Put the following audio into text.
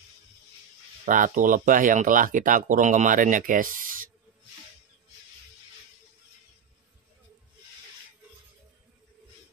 Ratu lebah yang telah kita kurung kemarin ya guys.